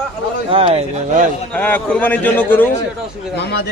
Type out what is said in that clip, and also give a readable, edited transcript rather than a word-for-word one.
হ্যাঁ, কুরবানির জন্য গরু।